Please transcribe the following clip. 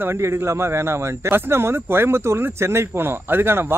வண்டி எடுக்கலாமா வேணாமான்ட்டு. ஃபர்ஸ்ட் நம்ம வந்து கோயம்புத்தூர்லேருந்து சென்னை போனோம். அதுக்கான